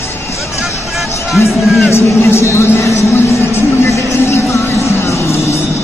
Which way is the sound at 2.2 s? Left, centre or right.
Left.